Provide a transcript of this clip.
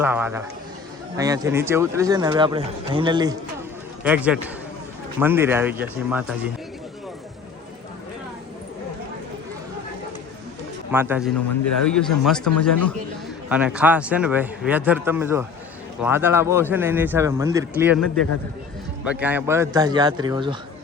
વાદળા અહીંયાથી નીચે ઉતરી છે ને હવે આપણે ફાઇનલી એક્ઝેક્ટ મંદિરે આવી ગયા છીએ. માતાજીનું મંદિર આવી ગયું છે મસ્ત મજાનું. અને ખાસ છે ને ભાઈ, વેધર તમે જો, વાદળા બહુ છે ને એની હિસાબે મંદિર ક્લિયર નથી દેખાતું. બાકી અહીંયા બધા જ યાત્રીઓ જો.